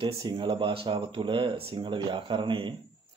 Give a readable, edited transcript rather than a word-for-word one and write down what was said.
සිංහල භාෂාව තුළ සිංහල ව්‍යාකරණයේ.